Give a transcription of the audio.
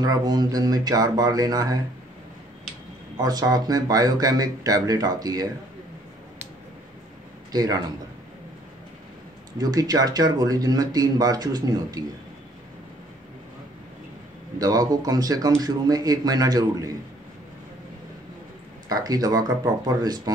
15 बूंद दिन में 4 बार लेना है। और साथ में बायोकेमिक टैबलेट आती है 13 नंबर, जो कि 4-4 गोली दिन में 3 बार चूसनी होती है। दवा को कम से कम शुरू में 1 महीना ज़रूर लें ताकि दवा का प्रॉपर रिस्पॉन्स।